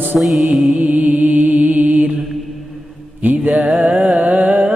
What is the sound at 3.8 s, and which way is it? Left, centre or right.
Music, right.